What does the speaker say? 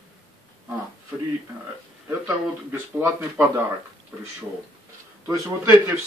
Free. Это вот бесплатный подарок пришел. То есть вот эти